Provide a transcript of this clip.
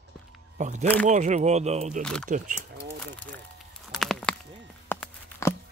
Pa gde može voda ovde da teče? Evo ovde gde.